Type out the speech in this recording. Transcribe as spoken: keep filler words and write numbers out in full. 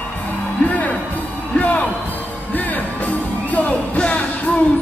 Yeah, yo, yeah, go, cash rules.